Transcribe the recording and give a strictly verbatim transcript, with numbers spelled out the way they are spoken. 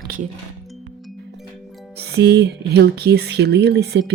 Всі гілки схилилися.